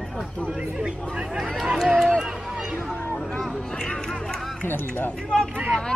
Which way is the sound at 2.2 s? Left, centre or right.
Centre.